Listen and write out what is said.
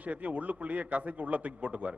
விஷயத்தையும் உள்ளுக்குள்ளேயே கசைக்கு உள்ள தூக்கி போட்டுக்குவார்.